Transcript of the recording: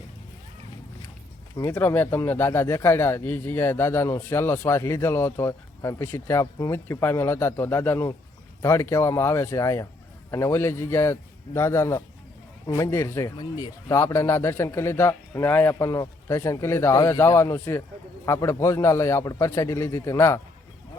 મિત્રો, મેં તમને દાદા દેખાડ્યા. એ જગ્યાએ દાદાનો છેલ્લો શ્વાસ લીધેલો હતો અને પછી ત્યાં મૃત્યુ પામેલ હતા. તો દાદાનું ધડ કહેવામાં આવે છે અહીંયા. અને ઓલી જગ્યાએ દાદાના મંદિર છે. મંદિર. તો આપણે ના દર્શન કરી લીધા અને અહીંયા પણ દર્શન કરી લીધા. હવે જવાનું છે આપણે ભોજનાલય. આપણે પ્રસાદી લીધી હતી ના.